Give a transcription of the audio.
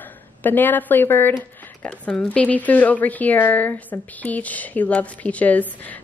Banana flavored. Got some baby food over here, some peach. He loves peaches.